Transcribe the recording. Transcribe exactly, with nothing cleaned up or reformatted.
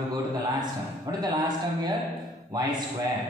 We go to the last term. What is the last term here? Y square.